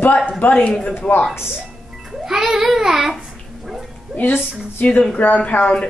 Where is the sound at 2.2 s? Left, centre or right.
Centre.